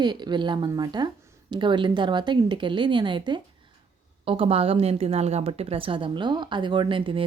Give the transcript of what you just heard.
వెళ్ళామన్నమాట. ఇంకా వెళ్ళిన తర్వాత ఇంటికి వెళ్ళి నేనైతే ఒక భాగం నేను తినాలి కాబట్టి ప్రసాదంలో అది కూడా నేను తినే.